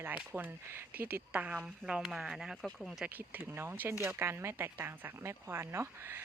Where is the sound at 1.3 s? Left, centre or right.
Centre.